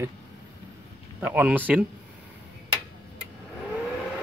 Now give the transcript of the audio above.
Kita on mesin.